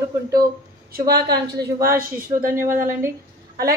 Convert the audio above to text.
కోరుకుంటూ శుభాకాంక్షలు, శుభాశీస్సులు, ధన్యవాదాలండి. అలాగే.